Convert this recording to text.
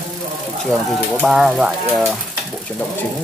Thị trường thì chỉ có 3 loại bộ chuyển động chính.